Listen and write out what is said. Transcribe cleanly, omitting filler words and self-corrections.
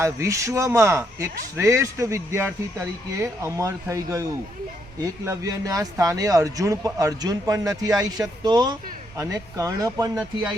વિશ્વમાં એક શ્રેષ્ઠ વિદ્યાર્થી તરીકે અમર થઈ ગયું. એકલવ્યના સ્થાને અર્જુન પણ નથી આવી શકતો અને કર્ણ પણ નથી આવી.